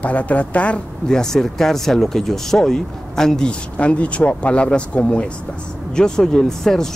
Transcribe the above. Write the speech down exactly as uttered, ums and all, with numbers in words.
Para tratar de acercarse a lo que yo soy, han, dich- han dicho palabras como estas. Yo soy el ser.